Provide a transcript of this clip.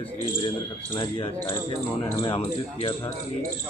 श्री वीरेंद्र सक्सेना जी आज आए थे। उन्होंने हमें आमंत्रित किया था कि।